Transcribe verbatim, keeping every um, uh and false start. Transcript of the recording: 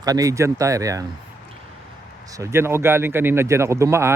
Canadian Tire yan. So diyan ako galing kanina, diyan ako dumaan.